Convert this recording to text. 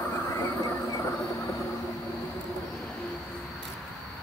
(no speech)